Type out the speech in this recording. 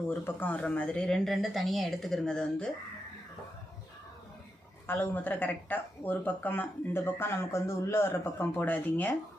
ஒரு பக்கம் வர்ற மாதிரி ரெண்டு ரெண்டு தனியாக எடுத்துக்கிறங்க. அதை வந்து அளவு மாத்திரம் கரெக்டாக ஒரு பக்கமாக, இந்த பக்கம் நமக்கு வந்து உள்ளே வர்ற பக்கம் போடாதீங்க.